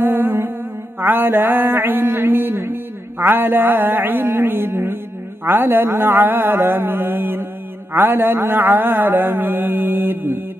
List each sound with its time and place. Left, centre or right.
0.0 s humming: right
1.0 s mantra: right
7.9 s a sound: right